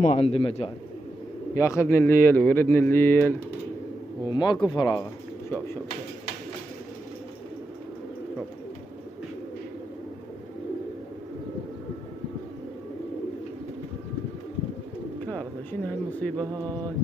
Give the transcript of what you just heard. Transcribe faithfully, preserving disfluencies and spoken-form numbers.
ما عندي مجال، ياخذني الليل ويردني الليل وماكو فراغه. شوف شوف شوف شوف. كارثة، شنو هالمصيبة هاي؟